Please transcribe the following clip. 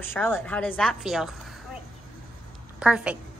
Charlotte, how does that feel? Perfect.